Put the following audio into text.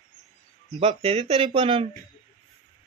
बघते ते तरी पण.